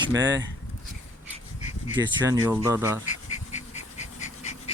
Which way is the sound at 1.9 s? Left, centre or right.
Centre.